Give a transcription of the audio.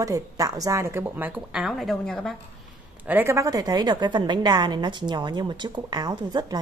Có thể tạo ra được cái bộ máy cúc áo này đâu nha các bác. Ở đây các bác có thể thấy được cái phần bánh đà này nó chỉ nhỏ như một chiếc cúc áo thôi, rất là.